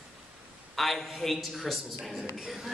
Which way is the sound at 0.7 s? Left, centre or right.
Centre.